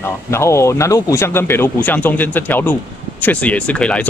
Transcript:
啊。然后南锣鼓巷跟北锣鼓巷中间这条路，确实也是可以来走。